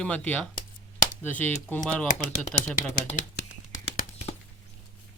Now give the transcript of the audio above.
माती हा, जसे कुंभार वापरतात तशा प्रकारचे.